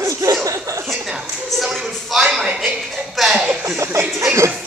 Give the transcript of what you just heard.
Was killed or kidnapped. Somebody would find my egg bag. They'd take the